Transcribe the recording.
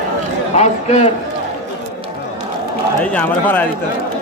আজকে এই যে আমার ফালাই দিতে।